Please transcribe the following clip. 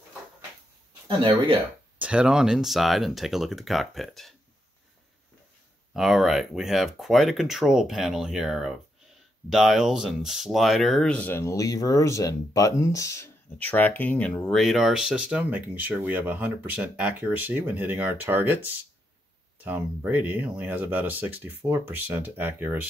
And there we go. Let's head on inside and take a look at the cockpit. All right, we have quite a control panel here of dials and sliders and levers and buttons, a tracking and radar system, making sure we have 100% accuracy when hitting our targets. Tom Brady only has about a 64% accuracy.